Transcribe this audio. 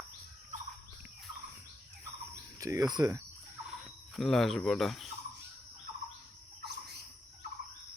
ঠিক আছে, last border.